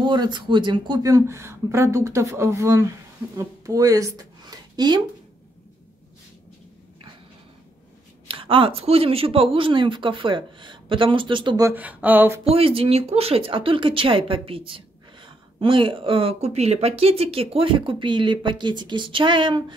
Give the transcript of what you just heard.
Город сходим, купим продуктов в поезд. И сходим еще поужинаем в кафе, потому что, чтобы в поезде не кушать, а только чай попить. Мы купили пакетики, кофе купили, пакетики с чаем.